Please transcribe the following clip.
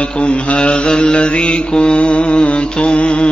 هذا الذي كنتم.